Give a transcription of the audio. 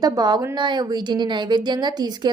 బాగున్నాయో. వీటిని నైవేద్యంగా తీసుకె.